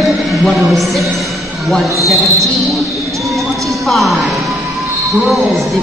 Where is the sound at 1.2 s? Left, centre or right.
Centre.